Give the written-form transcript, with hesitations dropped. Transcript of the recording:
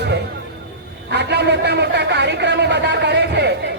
આટલા મોટા મોટા કાર્યક્રમો બધા કરે છે.